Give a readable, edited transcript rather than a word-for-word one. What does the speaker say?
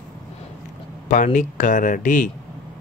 பனிக்கரடி.